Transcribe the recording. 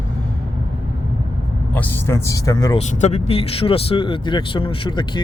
Asistan sistemler olsun. Tabii bir şurası direksiyonun şuradaki.